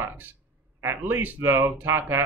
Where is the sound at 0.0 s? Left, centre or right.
Right.